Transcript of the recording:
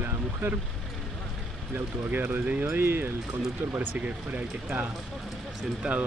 La mujer. El auto va a quedar detenido ahí. El conductor parece que fuera el que está sentado.